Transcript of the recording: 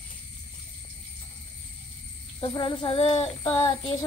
Friends, അത് ഇപ്പോൾ അത്യാവശ്യം.